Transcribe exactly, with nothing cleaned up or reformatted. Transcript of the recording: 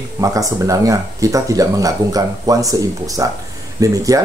Maka sebenarnya kita tidak mengagungkan Kuan Yin Pusat. Demikian.